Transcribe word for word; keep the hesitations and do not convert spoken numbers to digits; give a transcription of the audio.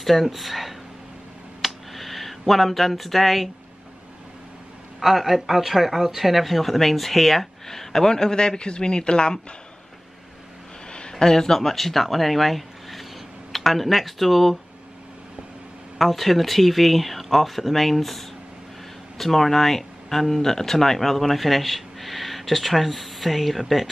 Instance, when I'm done today, I, I, I'll try, I'll turn everything off at the mains here. I won't over there because we need the lamp, and there's not much in that one anyway. And next door, I'll turn the T V off at the mains tomorrow night and uh, tonight rather, when I finish. Just try and save a bit.